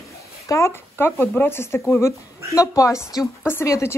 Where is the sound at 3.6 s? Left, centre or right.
Left.